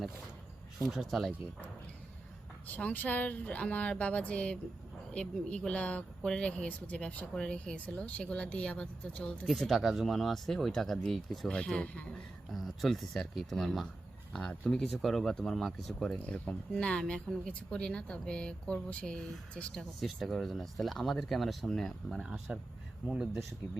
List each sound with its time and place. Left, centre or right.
1.1 s speech: centre
2.7 s speech: left
9.6 s speech: centre
12.5 s speech: centre
16.1 s speech: centre
20.0 s speech: centre
22.2 s speech: centre